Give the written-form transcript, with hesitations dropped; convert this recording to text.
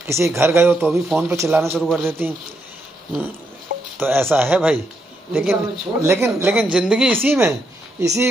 किसी घर गए हो तो भी फ़ोन पे चिल्लाना शुरू कर देती हैं। तो ऐसा है भाई, लेकिन लेकिन लेकिन ज़िंदगी इसी में, इसी।